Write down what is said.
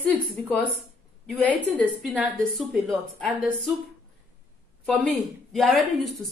6 because you were eating the spinach, the soup a lot, and the soup, for me, you are already used to.